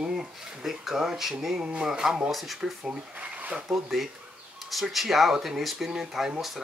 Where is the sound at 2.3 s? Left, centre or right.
Centre.